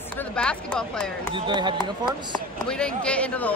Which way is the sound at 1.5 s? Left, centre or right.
Centre.